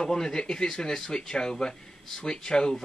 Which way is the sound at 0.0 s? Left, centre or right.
Centre.